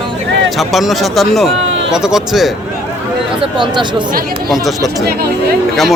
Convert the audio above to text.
56 57 কত করছে? 50 করছে। 50 করছে। কেমন?